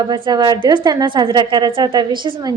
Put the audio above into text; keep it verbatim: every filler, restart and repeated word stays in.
बाबाचा वाढदिवस त्यांना साजरा करायचा होता. विशेष म्हणजे.